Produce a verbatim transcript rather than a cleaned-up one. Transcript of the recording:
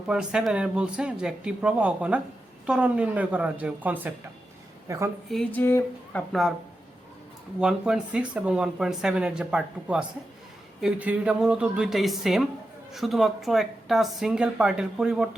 Point সেভেনের বলছে যে একটি প্রবাহ কণার ত্বরণ নির্ণয় করার যে কনসেপ্টটা। এখন এই যে আপনার one point six এবং ওয়ান পয়েন্ট সেভেনের যে পার্টটুকু আছে, এই থিওরিটা মূলত দুইটাই সেম, শুধুমাত্র একটা সিঙ্গেল পার্টের পরিবর্তন।